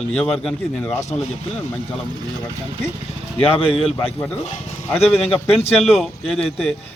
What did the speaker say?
నియోజకవర్గానికి, నేను రాష్ట్రంలో చెప్తున్నాను, మంచిర్యాల నియోజకవర్గానికి 55,000 బాకీ పడ్డారు. అదేవిధంగా పెన్షన్లు ఏదైతే